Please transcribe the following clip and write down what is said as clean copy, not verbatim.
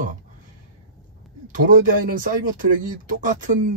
도로에 다니는 사이버트럭이 똑같은